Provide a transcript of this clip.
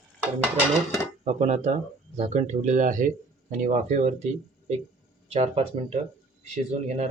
तर मित्रांनो, आपण आता झाकण ठेवलेलं आहे आणि वाफेवरती एक 4-5 मिनटं शिजवून घेणार.